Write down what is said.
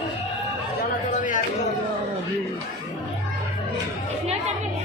चलो चलो यार।